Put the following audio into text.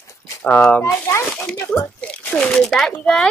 Guys, I'm in the bucket. So with that, you guys.